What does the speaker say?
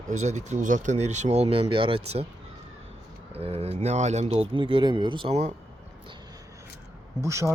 Özellikle uzaktan erişimi olmayan bir araçsa ne alemde olduğunu göremiyoruz ama bu şarj.